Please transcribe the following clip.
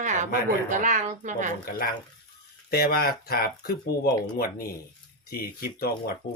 ค่ะบ่บนกะล่างนะคะ บ่บนกันล่าง แต่ว่าถ้าคือปูเว้างวดนี้ที่คลิปต่องวดปู